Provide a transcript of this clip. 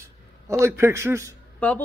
I like pictures.